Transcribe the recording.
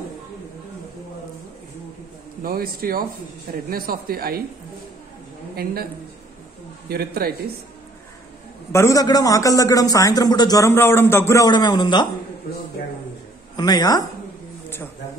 No history of redness of the eye and urethritis. బరువు తగ్గడం, ఆకలి తగ్గడం, సాయంత్రం పూట జ్వరం రావడం, దగ్గు రావడం ఏమైనా ఉందా? ఉన్నాయా?